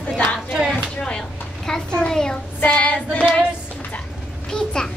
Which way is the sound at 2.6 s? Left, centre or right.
Left.